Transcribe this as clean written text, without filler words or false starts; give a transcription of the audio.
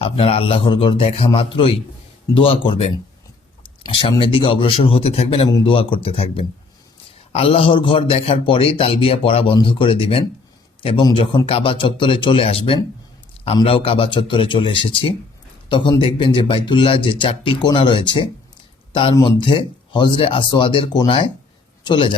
আপনারা আল্লাহর ঘর দেখা মাত্রই দোয়া করবেন, সামনের দিকে অগ্রসর হতে থাকবেন এবং দোয়া করতে থাকবেন। আল্লাহর ঘর দেখার পরেই তালবিয়া পড়া বন্ধ করে দিবেন এবং যখন কাবা চত্বরে চলে আসবেন, আমরাও কাবা চত্বরে চলে এসেছি, তখন দেখবেন যে বাইতুল্লাহ যে চারটি কোণা রয়েছে তার মধ্যে হজরে আসওয়াদের কোণায় চলে যাবেন।